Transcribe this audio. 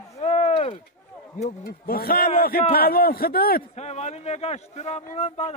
Бихам охи палвон худат. Сайвали мега штирамунан баъд.